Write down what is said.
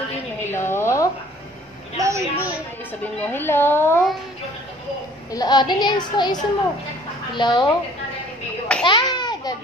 Sabihin mo, hello? Baby. Sabihin mo, hello? Hello. Ah, dali, ayos mo, ayusin mo. Hello? Ah, God.